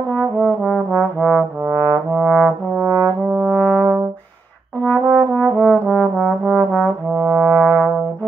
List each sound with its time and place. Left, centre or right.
0.1 s trombone: left
2.7 s trombone: right
3.3 s brass instrument: centre
4.8 s trombone: centre